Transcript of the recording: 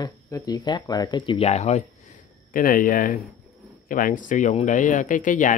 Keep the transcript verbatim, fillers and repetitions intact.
Nó chỉ khác là cái chiều dài thôi. Cái này các bạn sử dụng để cái cái dài.